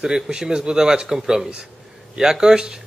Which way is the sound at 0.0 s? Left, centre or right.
Centre.